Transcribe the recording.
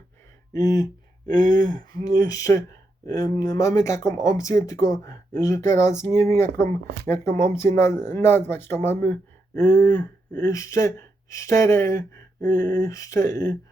I jeszcze mamy taką opcję, tylko że teraz nie wiem, jak tą opcję nazwać. To mamy szczere,